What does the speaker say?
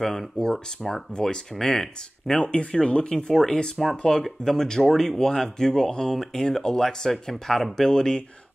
Phone or smart voice commands. Now, if you're looking for a smart plug, the majority will have Google Home and Alexa compatibility.